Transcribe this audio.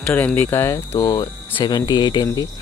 MB का है तो 78 MB।